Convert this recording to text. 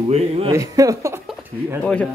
Duit, Mas. Oh, iya.